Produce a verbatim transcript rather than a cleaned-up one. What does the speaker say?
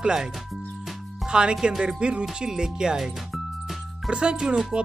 लाएगा, खाने के अंदर भी रुचि लेके आएगा। रसायन चूर्ण को।